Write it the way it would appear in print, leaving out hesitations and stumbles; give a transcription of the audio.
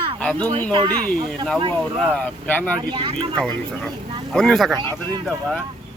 ಅದನ್ನ ನೋಡಿ ನಾವು ಅವರ ಫ್ಯಾನ್ ಆಗಿದ್ದೀವಿ. ಅಕ್ಕ, ಒಂದು ನಿಮಿಷ, ಒಂದು ನಿಮಿಷ ಅಕ್ಕ. ಅದರಿಂದ.